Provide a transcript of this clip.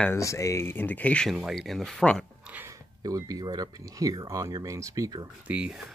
Has a indication light in the front. It would be right up in here on your main speaker. The